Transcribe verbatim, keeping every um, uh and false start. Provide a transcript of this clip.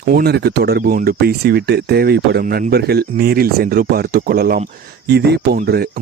ஓனருக்கு தொடர்பு கொண்டு பேசிவிட்டு தேவைப்படும் நண்பர்கள் நேரில் சென்று பார்த்து கொள்ளலாம். இதே போன்று.